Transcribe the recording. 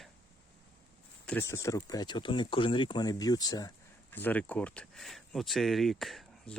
345. От вони кожен рік в мене б'ються за рекорд. Ну, цей рік.